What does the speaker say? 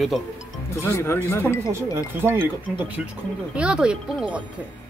얘다. 두상이 다르긴 하네요. 비슷한데 사실? 네, 두상이 얘가 좀 더 길쭉한데. 얘가 더 예쁜 것 같아.